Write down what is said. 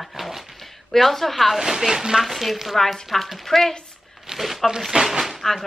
We also have a big massive variety pack of crisps, which obviously aren't going